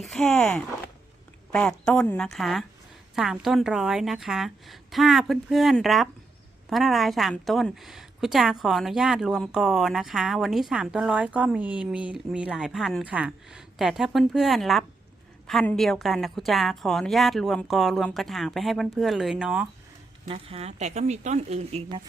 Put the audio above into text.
แค่8ต้นนะคะ3ต้นร้อยนะคะ ถ้าเพื่อนๆรับ พระนารายณ์3ต้นครูจาขออนุญาตรวมกอนะคะ วันนี้3ต้นร้อยก็มีหลายพันค่ะ แต่ถ้าเพื่อนๆรับ พันเดียวกันนะครูจาขออนุญาตรวมกอรวมกระถางไปให้เพื่อนๆเลยเนาะ นะคะ แต่ก็มีต้นอื่นอีกนะคะ